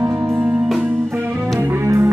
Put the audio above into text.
(no speech)